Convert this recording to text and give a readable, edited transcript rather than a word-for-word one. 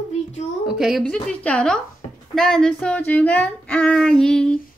오케이, 이게 무슨 뜻인지 알아? 나는 소중한 아이.